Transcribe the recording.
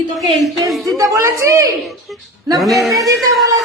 তোকে এই পেজ দিতে বলেছি না পেতে দিতে বলেছি?